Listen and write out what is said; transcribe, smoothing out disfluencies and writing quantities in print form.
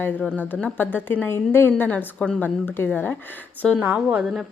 ಇದ್ರು ಅನ್ನೋದನ್ನು ಪದ್ಧತಿನ ಹಿಂದೆಯಿಂದ ನಡ್ಸ್ಕೊಂಡು ಬಂದುಬಿಟ್ಟಿದ್ದಾರೆ. ಸೊ ನಾವು ಅದನ್ನೇ.